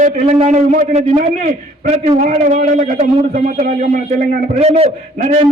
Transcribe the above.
తెలంగాణ విమోచన దినాన్ని ప్రతి వాడవాడల గత 3 సంవత్సరాలుగా మన తెలంగాణ ప్రజలు నరేంద్ర.